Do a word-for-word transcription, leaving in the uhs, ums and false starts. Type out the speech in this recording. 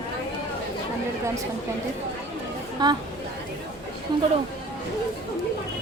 Hundred grams one twenty. ಹಾಂ, ಹ್ಞೂ, ಕೊಡು.